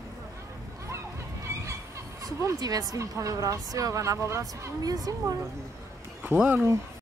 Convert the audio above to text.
Se o pombo tivesse vindo para o meu braço, eu abanava o braço e o pombo ia-se embora. Claro.